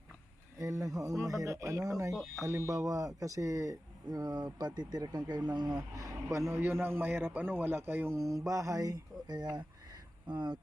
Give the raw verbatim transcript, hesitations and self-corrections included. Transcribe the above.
Eh lang ho ang mahirap Kumbaga, eh, ano, Nay. opo. Halimbawa kasi uh, patitirakan kayo ng uh, ano, yun ang mahirap ano, wala kayong bahay. Opo. Kaya ah,